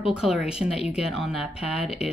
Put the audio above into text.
Purple coloration that you get on that pad